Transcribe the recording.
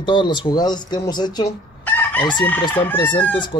Todas las jugadas que hemos hecho, ahí siempre están presentes.